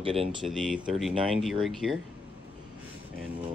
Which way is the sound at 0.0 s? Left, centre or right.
Centre.